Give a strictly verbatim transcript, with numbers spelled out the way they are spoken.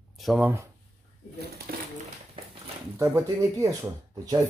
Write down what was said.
Що, мам? Та бо ти не п'єш, що? Ти чай.